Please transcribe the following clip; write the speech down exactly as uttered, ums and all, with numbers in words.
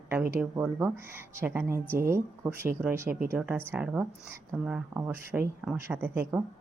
একটা ভিডিও বলবো, সেখানে যেয়েই খুব শীঘ্রই সে ভিডিওটা ছাড়বো। তোমরা অবশ্যই আমার সাথে থেকো।